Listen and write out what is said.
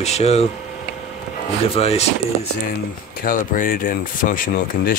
Show the device is in calibrated and functional condition.